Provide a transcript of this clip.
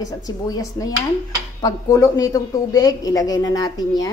At sibuyas na yan. Pagkulo nitong tubig, ilagay na natin yan.